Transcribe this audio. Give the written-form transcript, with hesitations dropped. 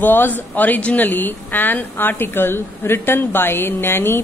Was originally an article written by Nanny.